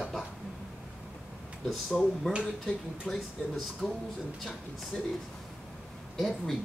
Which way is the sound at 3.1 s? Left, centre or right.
Centre.